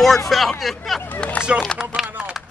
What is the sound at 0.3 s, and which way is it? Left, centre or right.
Speech, centre.